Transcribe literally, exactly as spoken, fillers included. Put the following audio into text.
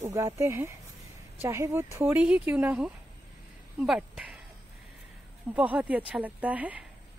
उगाते हैं, चाहे वो थोड़ी ही क्यों ना हो, बट बहुत ही अच्छा लगता है।